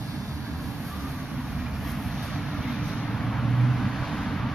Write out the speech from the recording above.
(no speech)